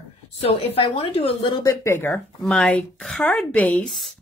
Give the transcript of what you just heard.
So if I want to do a little bit bigger, my card base